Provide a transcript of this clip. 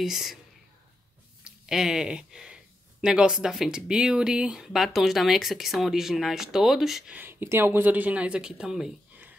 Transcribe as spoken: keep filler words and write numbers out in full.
É, negócios da Fenty Beauty, batons da Mexa, que são originais todos. E tem alguns originais aqui também.